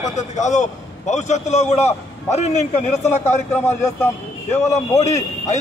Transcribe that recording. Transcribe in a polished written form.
పద్ధతి కాదు. భవిష్యత్తులో కూడా మరిన్ని ఇంకా నిరసన కార్యక్రమాలు చేస్తాం. కేవలం మోడీ